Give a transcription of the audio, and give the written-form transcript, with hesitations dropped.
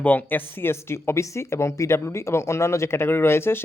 এবং SC, ST, OBC এবং PWD এবং অন্যান্য যে ক্যাটাগরি রয়েছে।